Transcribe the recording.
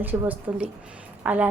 వస్తుంది. అలా.